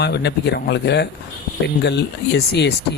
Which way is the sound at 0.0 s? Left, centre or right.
Left.